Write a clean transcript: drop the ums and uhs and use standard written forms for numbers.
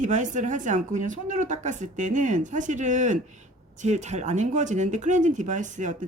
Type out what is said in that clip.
Device를 하지 않고 그냥 손으로 닦았을 때는 사실은 제일 잘 안 헹궈지는데, cleansing device의 어떤